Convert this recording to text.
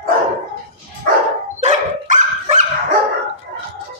(no speech)